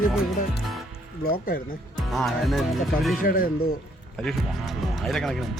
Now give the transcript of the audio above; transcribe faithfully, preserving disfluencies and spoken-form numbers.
ഇവിടെ ബ്ലോക്കായിരുന്നേ. ആ, എന്നെ പരീക്ഷയുടെ എന്തോ. പരീക്ഷ ആയിരക്കണക്കിന്.